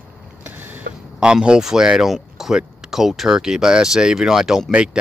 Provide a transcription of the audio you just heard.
Hopefully I don't quit cold turkey, but I say, even though I don't make